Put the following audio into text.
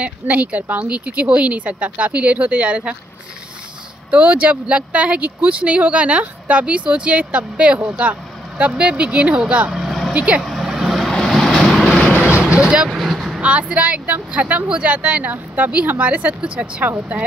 नहीं कर पाऊँगी क्योंकि हो ही नहीं सकता, काफ़ी लेट होते जा रहा था। तो जब लगता है कि कुछ नहीं होगा ना, तभी सोचिए तब्बे होगा, तब्बे बिगिन होगा, ठीक है। तो जब आसरा एकदम ख़त्म हो जाता है ना, तभी हमारे साथ कुछ अच्छा होता है।